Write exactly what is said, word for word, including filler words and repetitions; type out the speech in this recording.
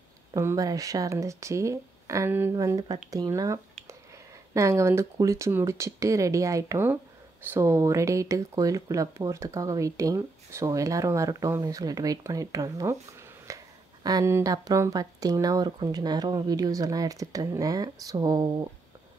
ரொம்ப ரஷ்ஷாக இருந்துச்சு. அண்ட் வந்து பார்த்திங்கன்னா நாங்கள் வந்து குளித்து முடிச்சுட்டு ரெடி ஆகிட்டோம். ஸோ ரெடி ஆகிட்டு கோயிலுக்குள்ளே போகிறதுக்காக வெயிட்டிங். ஸோ எல்லோரும் வரட்டும் அப்படின்னு சொல்லிட்டு வெயிட் பண்ணிகிட்டு இருந்தோம். அண்ட் அப்புறம் பார்த்திங்கன்னா ஒரு கொஞ்ச நேரம் வீடியோஸ் எல்லாம் எடுத்துகிட்டு இருந்தேன். ஸோ.